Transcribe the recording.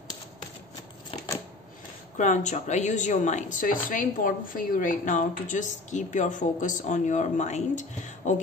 Crown chakra, use your mind. So it's very important for you right now to just keep your focus on your mind. Okay.